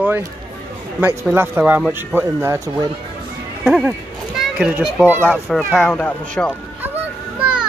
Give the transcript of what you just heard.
Boy. Makes me laugh though how much you put in there to win. Could have just bought that for £1 out of a shop. I want more.